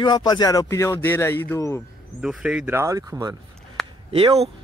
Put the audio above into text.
Viu, rapaziada, a opinião dele aí do freio hidráulico, mano. Eu,